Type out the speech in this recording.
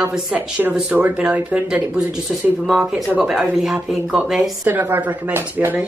Another section of a store had been opened and it wasn't just a supermarket, so I got a bit overly happy and got this. Don't know if I'd recommend, to be honest.